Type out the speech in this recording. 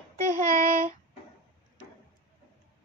है।